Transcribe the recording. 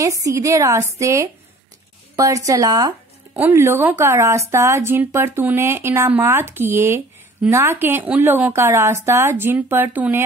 सीधे रास्ते पर चला, उन लोगों का रास्ता जिन पर तूने इनामात किए, ना कि उन लोगों का रास्ता जिन पर तूने।